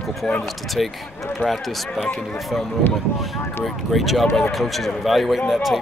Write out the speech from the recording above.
Point is to take the practice back into the film room, and great, great job by the coaches of evaluating that tape.